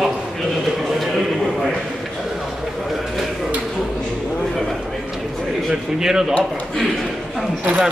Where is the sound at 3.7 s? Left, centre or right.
Centre.